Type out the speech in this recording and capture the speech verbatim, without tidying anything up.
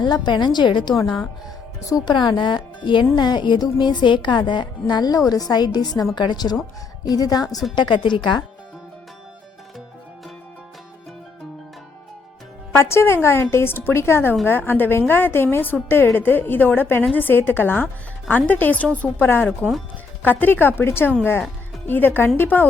நல்லா பிணைஞ்சு எடுத்தோன்னா சூப்பரான எண்ணெய் எதுவுமே சேர்க்காத நல்ல ஒரு சைட் டிஷ் நமக்கு கிடச்சிரும். இதுதான் சுட்ட கத்திரிக்காய். பச்சை வெங்காயம் டேஸ்ட் பிடிக்காதவங்க அந்த வெங்காயத்தையுமே சுட்டு எடுத்து இதோட பிணைஞ்சு சேர்த்துக்கலாம். அந்த டேஸ்ட்டும் சூப்பராக இருக்கும். கத்திரிக்காய் பிடிச்சவங்க இதை கண்டிப்பாக.